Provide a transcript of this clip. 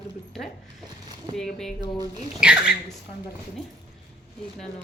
ಬಿಟ್ಟರೆ ಬೇಗ ಬೇಗ ಹೋಗಿ ಶಾಪಿಂಗ್ ಮುಗಿಸ್ಕೊಂಡು ಬರ್ತೀನಿ. ಈಗ ನಾನು.